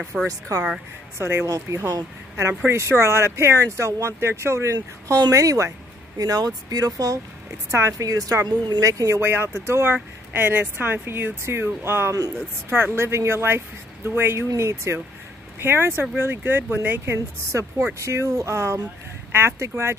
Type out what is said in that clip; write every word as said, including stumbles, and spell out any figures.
First car, so they won't be home. And I'm pretty sure a lot of parents don't want their children home anyway. You know, it's beautiful. It's time for you to start moving, making your way out the door, and it's time for you to um, start living your life the way you need to. Parents are really good when they can support you um, after graduation.